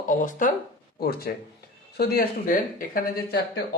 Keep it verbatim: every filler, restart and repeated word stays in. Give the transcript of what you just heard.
অবস্থান করছে। So dear student, এখানে যে চারটে।